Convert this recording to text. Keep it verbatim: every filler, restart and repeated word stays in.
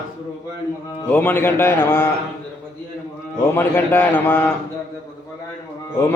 స్వరూపాయ నమః. ఓం మణికంఠాయ నమః. గణపతియే నమః. ఓం మణికంఠాయ నమః. సిద్ధార్థ ప్రతిఫలాయ నమః. ఓం.